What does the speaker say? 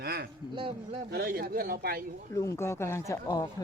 เริ่ม ก็เลยเห็นเพื่อนเราไปอยู่ ลุงก็กำลังจะออก